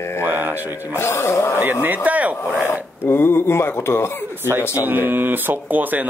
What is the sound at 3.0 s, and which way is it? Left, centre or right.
Speech, left.